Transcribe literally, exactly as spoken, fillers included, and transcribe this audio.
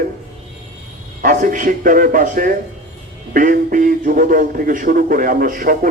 আসিফ শিকদারের পাশে বিএনপি, যুবদল থেকে শুরু করে আমরা সকল।